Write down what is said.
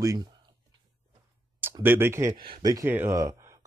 They can't.